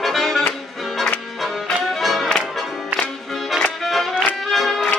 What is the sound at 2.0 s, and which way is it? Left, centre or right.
Music, centre.